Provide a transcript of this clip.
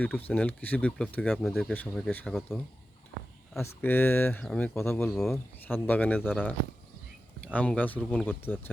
YouTube channel কৃষি বিপ্লব থেকে আপনাদেরকে সবাইকে স্বাগত। আজকে আমি কথা বলবো ছাদ বাগানে যারা আম গাছ রোপণ করতে যাচ্ছেন।